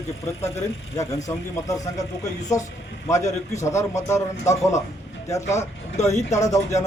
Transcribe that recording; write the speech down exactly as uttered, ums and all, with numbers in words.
प्रयत्न करेन. या घनसावंगी मतदारसंघात जो काही विश्वास माझ्यावर एकवीस हजार मतदारांनी दाखवला, त्याचा कुठंही तडा जाऊ देणार.